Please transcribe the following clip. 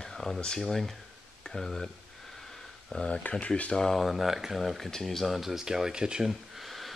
On the ceiling, kind of that country style, and that kind of continues on to this galley kitchen.